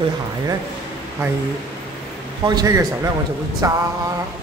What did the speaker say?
對鞋咧係開車嘅時候咧，我就會揸。